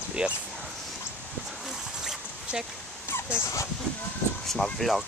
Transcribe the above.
Yes. Check. Check. It's my vlog.